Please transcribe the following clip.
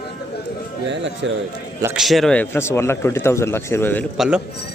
1,20,000. 1,20,000 friends, 1,20,000, 1,20,000. పళ్ళు?